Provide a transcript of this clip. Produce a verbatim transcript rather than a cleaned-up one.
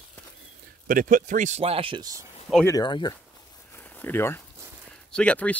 But they put three slashes. Oh, here they are, right here. Here they are. So you got three.